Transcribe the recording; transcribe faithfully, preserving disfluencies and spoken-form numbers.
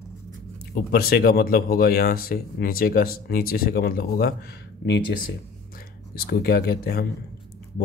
ऊपर से का मतलब होगा यहाँ से, नीचे का नीचे से का मतलब होगा नीचे से। इसको क्या कहते हैं हम?